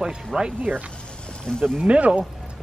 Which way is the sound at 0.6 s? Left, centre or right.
Right.